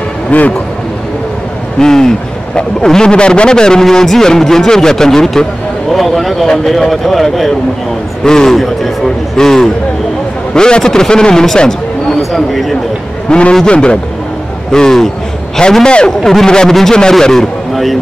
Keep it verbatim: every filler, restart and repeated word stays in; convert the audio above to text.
Yego. Mm. Umuntu barwanaga yari umunyonzi, yari mugenzi we, byatangiye bite? Uwo barwanaga wa mbere wabatabaraga yari umunyonzi. Eh. Yaba telefoni. Eh. Wowe yatse telefone ni umuntu usanzwe? Ni umuntu usanzwe wigenderaga. Ni umuntu wigenderaga. Eh. Hanyuma uri mu bantu binjiye hariya rero?